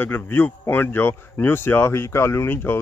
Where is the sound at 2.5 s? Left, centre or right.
Left.